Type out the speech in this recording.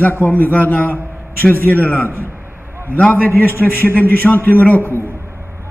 Zakłamywana przez wiele lat. Nawet jeszcze w 70 roku.